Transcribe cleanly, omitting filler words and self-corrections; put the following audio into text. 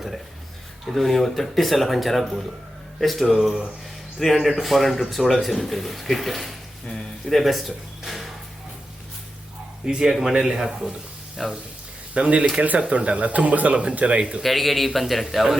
ಇದು ನೀವು 30 ಸಲ ಪಂಚರ್ ಆಗ್ಬೋದು. ಎಷ್ಟು, 300 to 400 rupees ಒಳಗೆ ಸಿಗುತ್ತೆ ಇದು ಕಿಟ್. ಇದೇ ಬೆಸ್ಟ್, ಈಸಿಯಾಗಿ ಮನೆಯಲ್ಲಿ ಹಾಕ್ಬೋದು. ನಮ್ದು ಇಲ್ಲಿ ಕೆಲಸ ಆಗ್ತಾ ಉಂಟಲ್ಲ, ತುಂಬ ಸಲ ಪಂಚರ್ ಆಯಿತು. ಗಡಿ ಗಡಿ ಪಂಚರ್ ಆಗ್ತದೆ. ಅವರು.